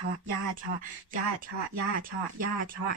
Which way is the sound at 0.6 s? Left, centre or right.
Right.